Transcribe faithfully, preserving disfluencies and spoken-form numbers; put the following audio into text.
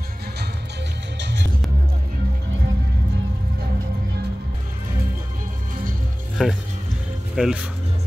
Эльф.